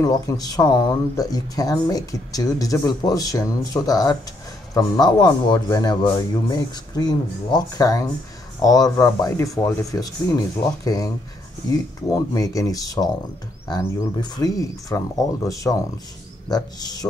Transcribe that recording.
Locking sound, you can make it to disable position so that from now onward, whenever you make screen locking or by default if your screen is locking, it won't make any sound and you will be free from all those sounds. That's so.